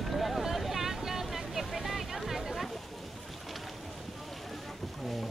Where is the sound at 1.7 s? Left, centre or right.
Centre.